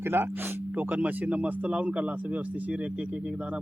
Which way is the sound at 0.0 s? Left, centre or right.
Right.